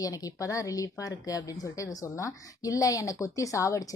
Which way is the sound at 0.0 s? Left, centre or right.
Left.